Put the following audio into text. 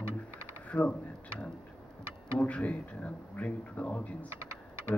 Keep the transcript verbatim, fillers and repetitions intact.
Film it and portray it and bring it to the audience. But